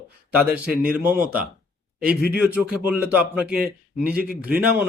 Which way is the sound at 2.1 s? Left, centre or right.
Left.